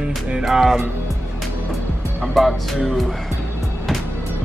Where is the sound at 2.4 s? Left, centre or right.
Centre.